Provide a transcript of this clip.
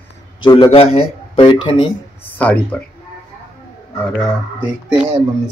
जो लगा है पैठनी साड़ी पर। और देखते हैं अब हम।